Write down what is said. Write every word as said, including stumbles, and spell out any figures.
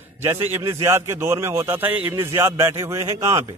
जैसे इब्न ज़ियाद के दौर में होता था। ये इब्न ज़ियाद बैठे हुए हैं कहाँ पे?